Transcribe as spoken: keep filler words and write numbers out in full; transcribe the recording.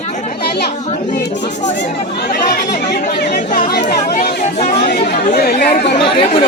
നിങ്ങൾ എല്ലാവരും പറഞ്ഞാൽ കേൾക്കൂല.